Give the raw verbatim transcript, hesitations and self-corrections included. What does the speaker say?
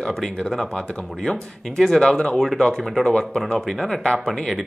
அப்படிங்கிறத நான் பார்த்துக்க முடியும். இன்கேஸ் ஏதாவது நான் ஓல்டு டாக்குமெண்ட்டோட ஒர்க் பண்ணணும் அப்படின்னா நான் டேப் பண்ணி எடிட்.